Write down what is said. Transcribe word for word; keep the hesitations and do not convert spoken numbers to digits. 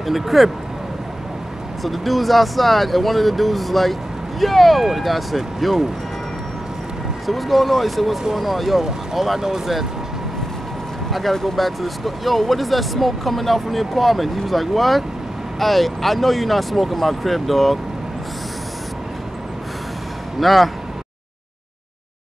In the crib. So the dude's outside, and one of the dudes is like, yo! And the guy said, yo. So what's going on? He said, what's going on? Yo, all I know is that I gotta go back to the store. Yo, what is that smoke coming out from the apartment? He was like, what? Hey, I know you're not smoking my crib, dog. Nah.